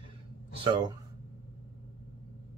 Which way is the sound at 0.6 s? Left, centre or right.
Centre.